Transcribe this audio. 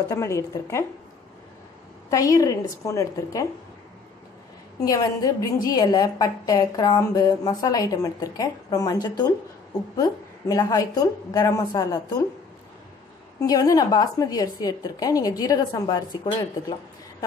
கொத்தமல்லி எடுத்திருக்கேன். தயிர் 2 ஸ்பூன் எடுத்திருக்கேன். இங்கே வந்து பிரிஞ்சி இலை, பட்டை, கிராம்பு, மசாலா ஐட்டம் எடுத்திருக்கேன். அப்புறம் மஞ்சத்தூள், உப்பு, மிளகாய்த்தூள், கரம் மசாலா தூள். இங்கே வந்து நான் பாஸ்மதி அரிசி எடுத்திருக்கேன். நீங்கள் ஜீரக சம்பா அரிசி கூட எடுத்துக்கலாம்.